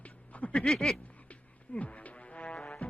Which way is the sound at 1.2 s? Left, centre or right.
Left.